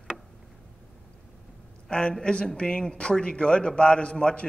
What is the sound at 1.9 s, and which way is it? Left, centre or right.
A man's voice, left.